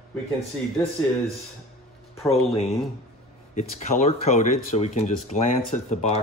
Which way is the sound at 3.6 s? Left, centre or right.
Left.